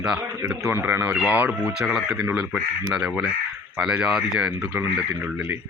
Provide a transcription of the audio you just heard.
ഇതാ എടുത്തു കൊണ്ടുവരാണ്. ഒരുപാട് പൂച്ചകളൊക്കെ ഇതിന്റെ ഉള്ളിൽ പെട്ടിട്ടുണ്ട്. അതേപോലെ പല ജാതി ജന്തുക്കളുണ്ട് ഇതിന്റെ ഉള്ളിൽ.